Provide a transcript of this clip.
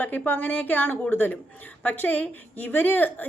ഇപ്പോൾ അങ്ങനെയൊക്കെയാണ് കൂടുതലും. പക്ഷേ ഇവർ